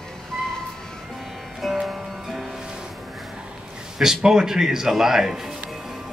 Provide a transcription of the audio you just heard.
This poetry is alive.